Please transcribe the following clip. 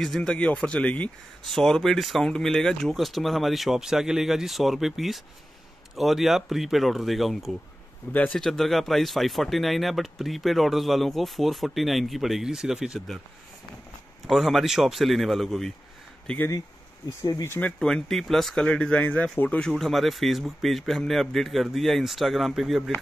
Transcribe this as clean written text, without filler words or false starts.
20 दिन तक ये ऑफर चलेगी। 100 रुपये डिस्काउंट मिलेगा जो कस्टमर हमारी शॉप से आके लेगा जी, 100 रुपये पीस, और या प्रीपेड ऑर्डर देगा उनको। वैसे चादर का प्राइस 549 है, but prepaid orders वालों को 449 की पड़ेगी जी सिर्फ ये चादर, और हमारी शॉप से लेने वालों को भी, ठीक है जी। इसके बीच में 20 plus colour design है। फोटोशूट हमारे फेसबुक पेज पे हमने अपडेट कर दिया, इंस्टाग्राम पे भी अपडेट।